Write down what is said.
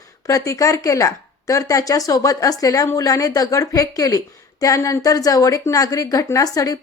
प्रतिकार केला, तर त्याच्यासोबत असलेल्या मुलाने दगडफेक केली. त्यानंतर जवळील नागरिक घटनास्थळी.